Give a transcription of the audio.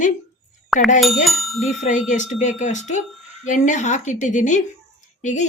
ಕಡಾಯಿಗೆ deep ಫ್ರೈಗೆ ಎಷ್ಟು ಬೇಕೋ ಅಷ್ಟು ಎಣ್ಣೆ ಹಾಕಿಟ್ಟಿದ್ದೀನಿ. ಈಗ.